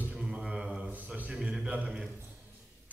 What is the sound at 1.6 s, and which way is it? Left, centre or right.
Speech, centre.